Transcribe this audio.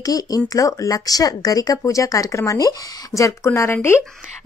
ఇంట్లో లక్ష గరిక పూజ కార్యక్రమాన్ని జరుపుకున్నారండి.